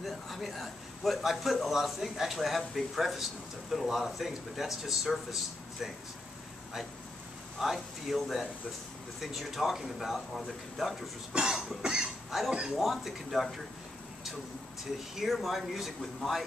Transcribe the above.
I mean, I put a lot of things. Actually, I have big preface notes. I put a lot of things, but that's just surface things. I feel that the things you're talking about are the conductor's responsibility. I don't want the conductor to hear my music with my